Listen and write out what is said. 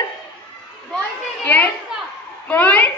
Yes. Boys.